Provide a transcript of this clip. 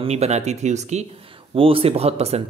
Mummy बनाती थी उसकी, वो उसे बहुत पसंद।